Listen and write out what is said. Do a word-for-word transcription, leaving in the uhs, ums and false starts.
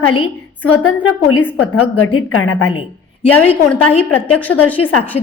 खाली स्वतंत्र पोलीस पथक गठीत करण्यात आले. यावेळी कोणताही प्रत्यक्षदर्शी साक्षी.